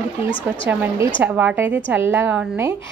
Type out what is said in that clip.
తీసుకొచ్చామండి. Water అయితే చల్లగా ఉన్నాయి.